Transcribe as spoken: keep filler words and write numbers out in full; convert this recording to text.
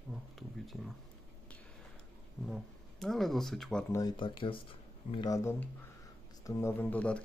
O, tu widzimy. No, ale dosyć ładna i tak jest Miradon z tym nowym dodatkiem.